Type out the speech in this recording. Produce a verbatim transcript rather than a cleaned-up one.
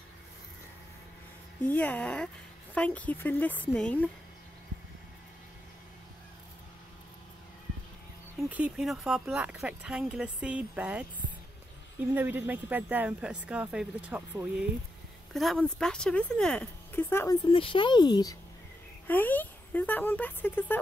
Yeah, thank you for listening and keeping off our black rectangular seed beds, even though we did make a bed there and put a scarf over the top for you. But that one's better, isn't it? Because that one's in the shade. Hey, is that one better? Because that